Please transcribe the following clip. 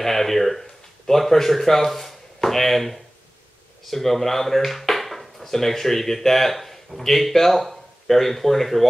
Have your blood pressure cuff and sphygmomanometer, so make sure you get that. Gait belt, very important if you're